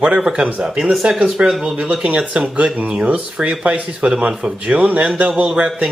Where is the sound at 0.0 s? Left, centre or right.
Right.